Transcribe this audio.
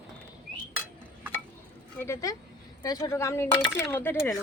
এটাতে একটা ছোটো গামলি নিয়েছি, এর মধ্যে ঢেলে নেবো।